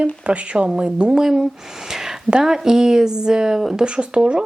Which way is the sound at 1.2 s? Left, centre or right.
Centre.